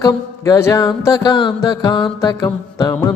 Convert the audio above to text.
గజాంతకాంధకాంతకం.